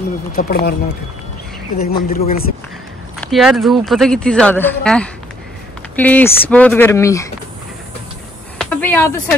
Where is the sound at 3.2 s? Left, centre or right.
Centre.